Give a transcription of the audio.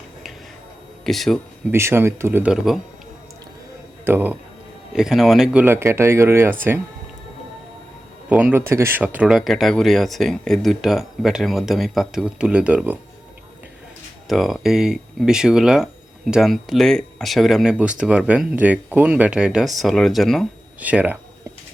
কিছু বিষয় আমি তুলে ধরব। তো এখানে অনেকগুলো ক্যাটাগরি আছে, 15 থেকে 17টা ক্যাটাগরি আছে। এই দুইটা ব্যাটারির মধ্যে আমি পার্থক্য তুলে ধরব। তো এই বিষয়গুলো জানলে আশা করি আপনি বুঝতে পারবেন যে কোন ব্যাটারিটা সোলারের জন্য সেরা।